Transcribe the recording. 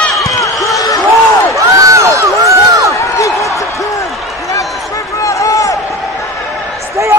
Stay.